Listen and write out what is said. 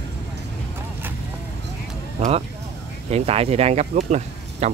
Đó, hiện tại thì đang gấp rút nè, trồng.